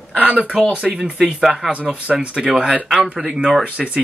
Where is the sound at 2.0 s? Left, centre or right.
Right.